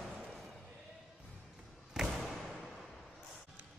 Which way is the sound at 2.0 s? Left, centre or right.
Centre.